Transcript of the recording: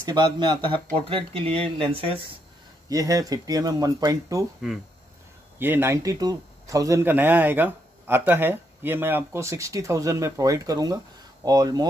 इसके बाद में आता है पोर्ट्रेट के लिए लेंसेज। ये है 50 mm 1.2। ये 92,000 का नया आएगा, आता है। ये मैं आपको 60,000 में प्रोवाइड करूंगा। ऑलमोस्ट।